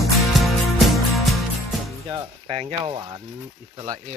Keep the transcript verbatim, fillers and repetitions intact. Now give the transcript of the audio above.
ผมจะแปลงหญ้าหวานอิสราเอล